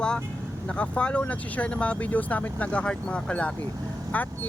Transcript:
Naka-follow, nagsishare ng mga videos namin at nag-heart mga kalaki. At